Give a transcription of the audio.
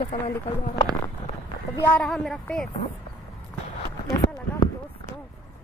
सामान दिखाई जा रहा है। अभी आ रहा मेरा फेस, कैसा लगा दोस्तों?